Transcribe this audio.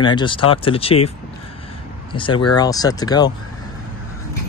And I just talked to the chief. He said we were all set to go.